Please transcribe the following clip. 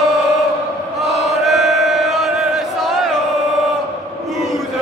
Allez, allez les Sang.